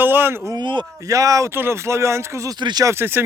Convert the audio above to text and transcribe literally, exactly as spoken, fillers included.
Лан, у, я теж в Славянську зустрічався.